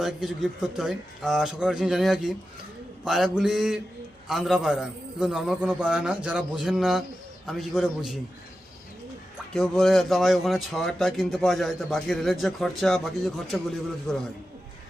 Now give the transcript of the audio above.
তাদেরকে কিছু গিফট করতে হয়। আর সকালের জিনিস জানিয়ে রাখি, পায়রাগুলি আন্ধ্রা পায়রা, এগুলো নর্মাল কোনো পায়রা না। যারা বোঝেন না আমি কী করে বুঝি, কেউ বলে দাদা ওখানে 6,000 টাকা কিনতে পাওয়া যায়, তা বাকি রেলের যে খরচা, বাকি যে খরচাগুলি, এগুলো কী করে হয়?